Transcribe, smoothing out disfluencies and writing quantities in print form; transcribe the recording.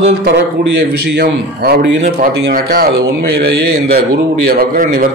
தரக்கூடிய விஷயம் அப்படின்னு பார்த்தீங்கன்னாக்கா அது உண்மையிலேயே இந்த குருவுடைய வக்ர நிவர்த்தி.